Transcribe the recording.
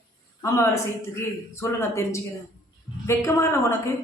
மாமா வேலை செய்யறதுக்கு? சொல்லு, நான் தெரிஞ்சுக்கிறேன். வெக்கமா இல்லை உனக்கு?